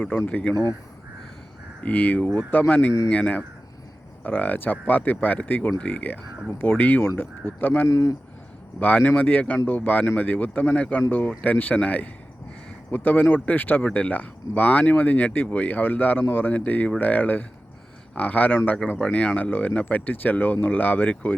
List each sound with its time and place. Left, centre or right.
0.3 s speech: left
1.8 s speech: left
7.9 s speech: left
8.8 s speech: left
18.9 s speech: left